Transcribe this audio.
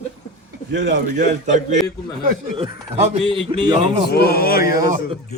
Gel abi gel takviye. Kullan ha. Ekmeği yemeyin. Oo yarasın.